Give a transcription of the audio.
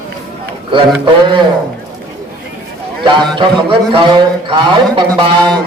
เคลื่อนโต จากช่องน้ำเงินเขาขาวบางๆ